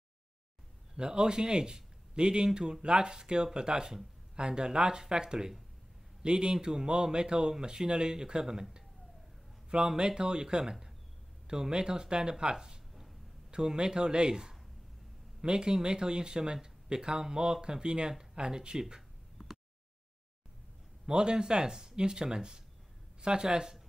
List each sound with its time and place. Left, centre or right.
0.9 s speech: right
9.9 s speech: right
21.0 s a man's voice: right